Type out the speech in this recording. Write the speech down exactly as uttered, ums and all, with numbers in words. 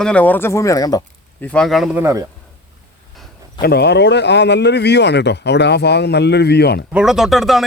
പറഞ്ഞല്ലേ, ഉറച്ച ഭൂമിയാണ്. കണ്ടോ, ഈ ഭാഗം കാണുമ്പോൾ തന്നെ അറിയാം. കണ്ടോ, ആ റോഡ് ആ നല്ലൊരു വ്യൂ ആണ് കേട്ടോ. അവിടെ ആ ഭാഗം നല്ലൊരു വ്യൂ ആണ്. അപ്പോൾ ഇവിടെ തൊട്ടടുത്താണ്.